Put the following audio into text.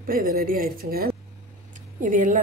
இப்போ இது ரெடி ஆயிடுச்சுங்க. இது எல்லாம்.